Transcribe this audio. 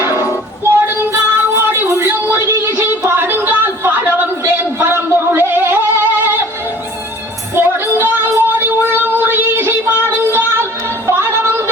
ஓடுங்கால் ஓடி உள்ளம் உருகி இசை பாடுங்கால் பாட வந்தேன் பரம்பொருளே. ஓடுங்கால் ஓடி உள்ளம் உருகி இசை பாடுங்கால் பாட.